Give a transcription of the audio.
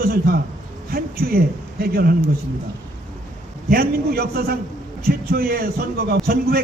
것을 다 한 큐에 해결하는 것입니다. 대한민국 역사상 최초의 선거가